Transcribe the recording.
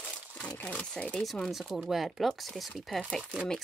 Okay, so these ones are called word blocks, so this will be perfect for your mix.